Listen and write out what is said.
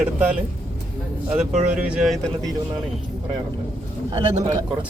എടുത്താൽ അതെപ്പോഴും ഒരു വിജയമായി തന്നെ തീരുമെന്നാണ് എനിക്ക് പറയാനുള്ളത്. അല്ല, നമുക്ക് കുറച്ച്.